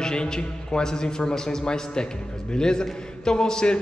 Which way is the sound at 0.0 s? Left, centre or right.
Centre.